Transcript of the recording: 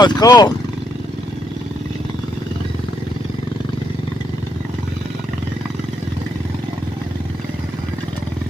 It's cold.